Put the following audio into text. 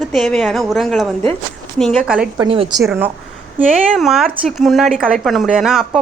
தேவையான உரங்களை வந்து நீங்கள் கலெக்ட் பண்ணி வச்சிடணும். ஏன் மார்ச்சுக்கு முன்னாடி கலெக்ட் பண்ண முடியாதுன்னா, அப்போ